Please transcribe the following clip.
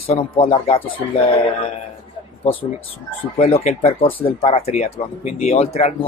Sono un po' allargato un po' su quello che è il percorso del paratriathlon, quindi oltre al